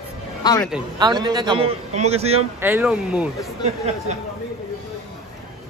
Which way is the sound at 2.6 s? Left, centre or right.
Centre.